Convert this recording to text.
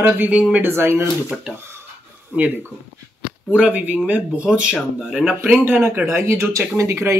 Weaving में designer दुपट्टा, ये देखो पूरा वीविंग में बहुत शानदार है, ना प्रिंट है ना कढ़ाई। ये जो चेक में दिख रहा है।